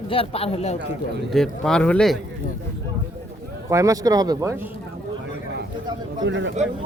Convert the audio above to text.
দেড় পার হলে উঠিতে হবে। দেড় পার হলে। কয় মাস করে হবে বয়স?